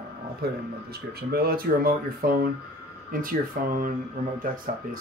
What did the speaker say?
I'll put it in the description, but it lets you remote your phone into your phone, remote desktop.